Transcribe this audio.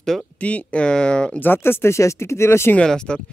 ती जातच तशी असते की तिला शिंगं नसतात.